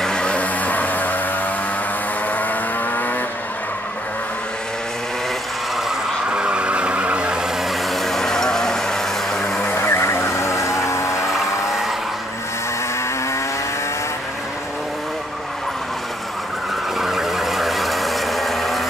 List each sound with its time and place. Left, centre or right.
0.0 s vehicle: centre; by 1.2 s left
2.3 s vehicle: left
6.3 s vehicle: right
7.9 s vehicle: centre
9.7 s music: left
11.2 s music: centre
17.0 s vehicle: centre